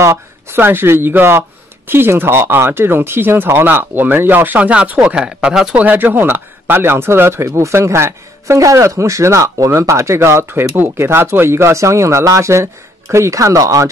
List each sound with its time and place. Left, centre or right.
0.0 s speech: right; by 5.8 s centre
5.8 s speech: right